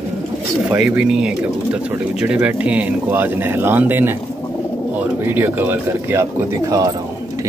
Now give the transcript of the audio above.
सफाई भी नहीं है, कबूतर थोड़े उजड़े बैठे हैं, इनको आज नहलान देना है और वीडियो कवर करके आपको दिखा रहा हूँ।